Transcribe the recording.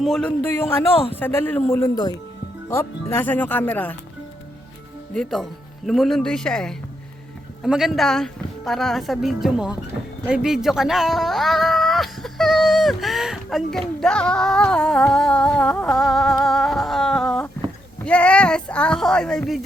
Lumulundoy yung ano, sandali, lumulundoy. Hop, nasan yung camera? Dito. Lumulundoy siya eh. Ang maganda, para sa video mo, may video ka na. Ah! Ang ganda! Yes! Ahoy, may video.